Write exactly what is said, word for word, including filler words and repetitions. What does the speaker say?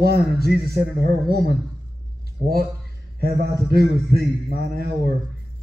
Wine. And Jesus said unto her, Woman, what have I to do with thee? Mine hour.